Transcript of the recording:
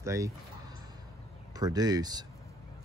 They produce.